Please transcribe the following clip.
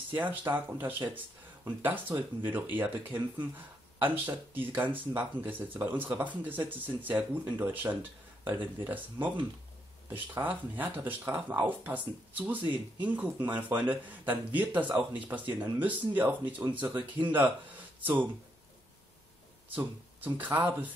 Sehr stark unterschätzt und das sollten wir doch eher bekämpfen, anstatt diese ganzen Waffengesetze, weil unsere Waffengesetze sind sehr gut in Deutschland, weil wenn wir das mobben, bestrafen, härter bestrafen, aufpassen, zusehen, hingucken, meine Freunde, dann wird das auch nicht passieren. Dann müssen wir auch nicht unsere Kinder zum Grabe.